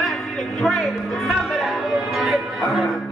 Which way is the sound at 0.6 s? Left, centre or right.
Centre.